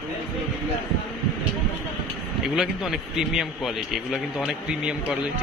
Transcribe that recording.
এগুলো কিন্তু অনেক প্রিমিয়াম কোয়ালিটি, এগুলো কিন্তু অনেক প্রিমিয়াম কোয়ালিটি।